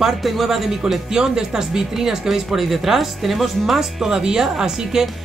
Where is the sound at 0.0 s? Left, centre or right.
Centre.